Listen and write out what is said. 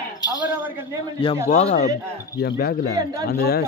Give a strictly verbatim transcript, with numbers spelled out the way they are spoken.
அவரவர்கள் நியம என் போக என் பேக்கில் அந்த.